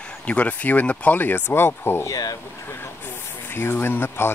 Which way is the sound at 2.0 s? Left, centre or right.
Left.